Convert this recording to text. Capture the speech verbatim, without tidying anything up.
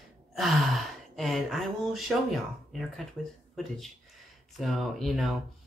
Uh, and I will show y'all, intercut with footage. So, you know.